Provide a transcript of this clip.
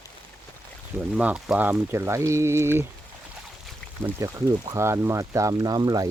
ส่วนมากปลามันจะไหล มันจะคืบคลานมาตามน้ำไหล